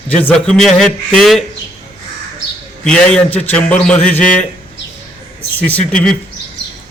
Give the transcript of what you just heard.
जे जखमी आहेत ते PI यांच्या चेंबरमध्ये जे CCTV.